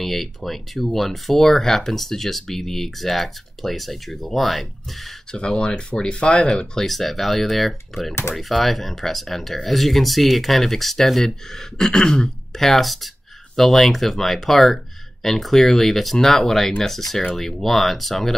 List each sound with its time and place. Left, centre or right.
0.0 s speech: centre
5.3 s speech: centre
6.9 s speech: centre
8.1 s speech: left
8.4 s speech: centre